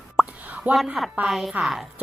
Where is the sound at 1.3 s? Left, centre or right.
Centre.